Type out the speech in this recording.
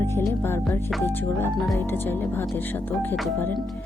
খেলে বারবার খেতে ইচ্ছে করবে। আপনারা এটা চাইলে ভাতের সাথেও খেতে পারেন।